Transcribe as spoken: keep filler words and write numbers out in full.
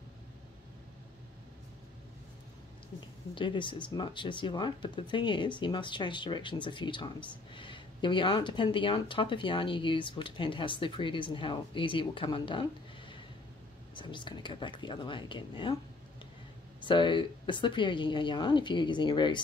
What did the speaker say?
You can do this as much as you like, but the thing is, you must change directions a few times. Your yarn, depend the yarn type of yarn you use will depend how slippery it is and how easy it will come undone. So I'm just gonna go back the other way again now. So the slipperier your yarn, if you're using a very